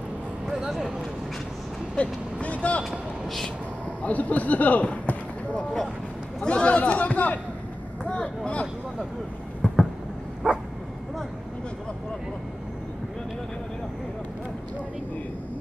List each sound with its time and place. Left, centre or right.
0.5 s speech: centre
2.0 s speech: left
2.8 s speech: centre
4.0 s speech: left
9.6 s a sound: left
10.4 s bow-wow: centre